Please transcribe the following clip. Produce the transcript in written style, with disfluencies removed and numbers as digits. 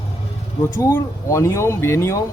প্রচুর অনিয়ম বেনিয়ম।